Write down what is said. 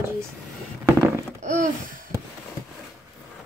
Jeez. Ugh.